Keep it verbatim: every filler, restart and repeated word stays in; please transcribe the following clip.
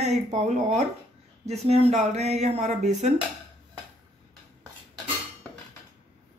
एक बाउल और, जिसमें हम डाल रहे हैं ये हमारा बेसन।